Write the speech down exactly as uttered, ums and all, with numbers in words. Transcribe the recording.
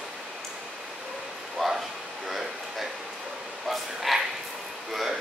Watch. Good. Hey. Buster. Good.